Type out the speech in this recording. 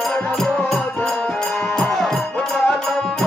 Mutyalamma.